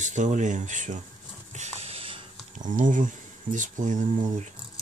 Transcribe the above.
Вставляем все. Новый дисплейный модуль.